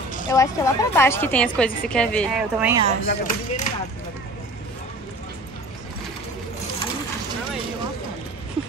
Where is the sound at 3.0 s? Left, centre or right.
Centre.